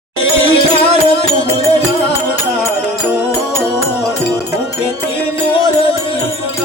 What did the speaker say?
Car તુમરે Ram તારનો મુકેતી મોરલી.